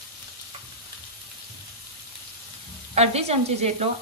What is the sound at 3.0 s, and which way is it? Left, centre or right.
Speech, centre.